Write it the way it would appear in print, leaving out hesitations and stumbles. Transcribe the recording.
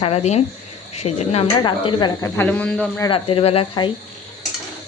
সারাদিন, সেই জন্য আমরা রাতের বেলা খাই। ভালো মন্দ আমরা রাতের বেলা খাই।